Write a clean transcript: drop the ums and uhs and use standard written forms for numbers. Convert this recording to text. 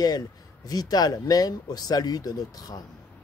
Vital même au salut de notre âme.